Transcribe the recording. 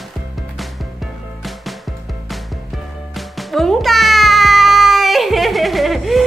Búng tay.